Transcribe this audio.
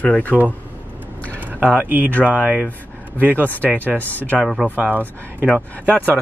Really cool. eDrive, vehicle status, driver profiles, you know, that sort of